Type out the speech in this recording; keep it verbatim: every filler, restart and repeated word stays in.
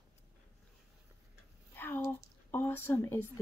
How awesome is